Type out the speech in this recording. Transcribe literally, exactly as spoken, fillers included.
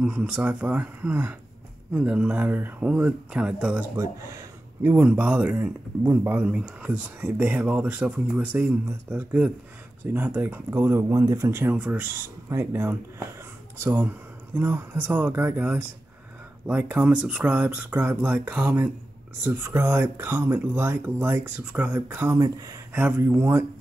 From Sci-Fi, it doesn't matter. Well, it kinda does, but it wouldn't bother. It wouldn't bother me, 'cause if they have all their stuff from U S A, then that's, that's good. So you don't have to go to one different channel for SmackDown. So, you know, that's all I got, guys. Like, comment, subscribe, subscribe, like, comment, subscribe, comment, like, like, subscribe, comment, however you want.